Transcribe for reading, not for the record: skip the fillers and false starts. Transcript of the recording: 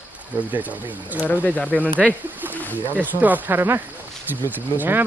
रवि दाइ झर्दै हुनुहुन्छ। रवि दाइ झर्दै हुनुहुन्छ है। यस्तो अप्ठ्यारोमा चिप्लो चिप्लो। यहाँ।